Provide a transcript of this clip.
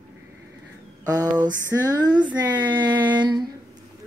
Oh, Susan.